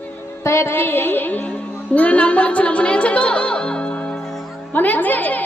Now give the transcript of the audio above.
তাই আজকে নিজের নাম বলেছিলাম, মনে আছে তো? মনে আছে?